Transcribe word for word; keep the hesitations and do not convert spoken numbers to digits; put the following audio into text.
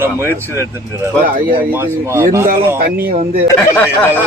முயற்சி எடுத்துக்கிறார். இல்ல, ஐயா, இது இருந்தாலும் தண்ணி வந்து.